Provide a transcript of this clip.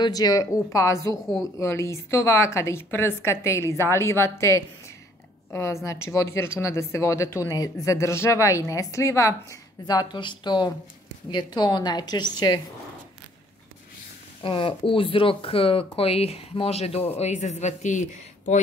Dođe u pazuhu listova kada ih prskate ili zalivate. Znači, vodite računa da se voda tu ne zadržava i ne sliva, zato što je to najčešće uzrok koji može izazvati.